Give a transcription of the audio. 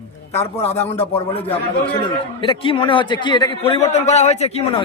তারপর আধা ঘন্টা পর বলে যে আপনাদের ছেলে হয়েছে। এটা কি মনে হচ্ছে, কি এটা কি পরিবর্তন করা হয়েছে, কি মনে হচ্ছে?